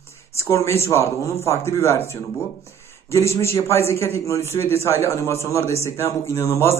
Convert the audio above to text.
Score Match vardı. Onun farklı bir versiyonu bu. Gelişmiş yapay zeka teknolojisi ve detaylı animasyonlar destekleyen bu inanılmaz.